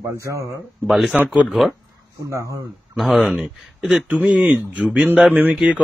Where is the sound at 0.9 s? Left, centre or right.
Centre.